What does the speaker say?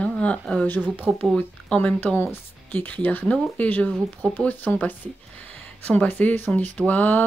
Je vous propose en même temps ce qu'écrit Arnaud et je vous propose son passé. Son passé, son histoire.